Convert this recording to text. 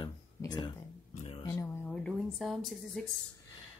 Mix up time. Yeah. Anyway, we're doing some 66.